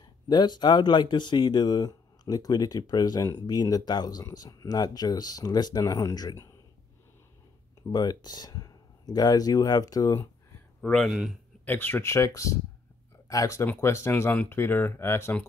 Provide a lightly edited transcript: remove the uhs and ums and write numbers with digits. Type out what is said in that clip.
I would like to see the liquidity present be in the thousands, not just less than 100. But guys, you have to run extra checks, ask them questions on Twitter, ask them